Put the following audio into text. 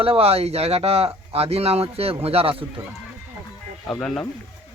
বা এই জায়গাটা আদি নাম হচ্ছে ভোঁজার আসুরতলা। আপনার নাম?